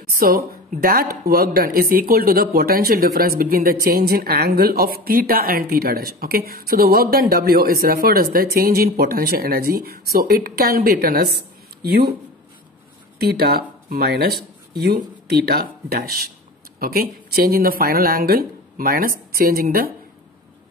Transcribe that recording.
So that work done is equal to the potential difference between the change in angle of theta and theta dash. Okay, so the work done W is referred as the change in potential energy. So it can be written as U theta minus U theta dash. Okay, changing the final angle minus changing the